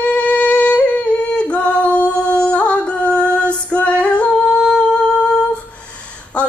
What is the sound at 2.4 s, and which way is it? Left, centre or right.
Music, left.